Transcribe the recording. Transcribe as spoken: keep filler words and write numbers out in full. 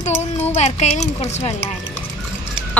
തോന്നുന്നു. വർക്കയിലും കുറച്ച് വെള്ളം ആഡ് ചെയ്യാം.